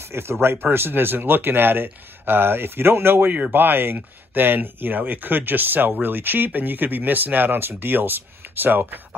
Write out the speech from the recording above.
If the right person isn't looking at it, if you don't know what you're buying, then, you know, it could just sell really cheap and you could be missing out on some deals. So